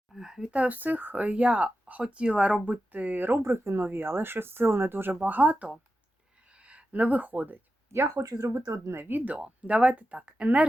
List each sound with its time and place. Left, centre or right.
0.1 s speech: centre
0.5 s speech: right
2.6 s speech: right
3.4 s speech: right
7.9 s speech: right
8.2 s speech: right
8.9 s speech: right
9.3 s speech: centre